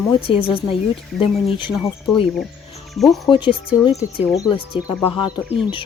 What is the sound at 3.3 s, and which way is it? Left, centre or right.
Speech, centre.